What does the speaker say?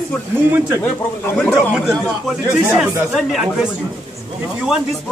Mu mun tafi. Mun tafi. Politicians, let me address you. If you want this.